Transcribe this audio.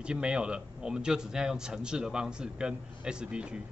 已经没有了，我们就只剩下用程式的方式跟 SVG。